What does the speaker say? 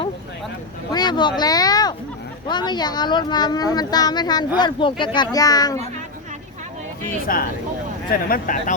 แม่บอกแล้ว ว่าไม่อยากเอารถมา มันตามไม่ทันเพื่อน ปลวกจะกัดยาง ขี่ซ่าใส่น้ำมันตาเต่า